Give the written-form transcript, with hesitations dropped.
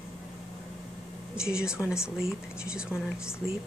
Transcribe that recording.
Do you just want to sleep? Do you just want to sleep?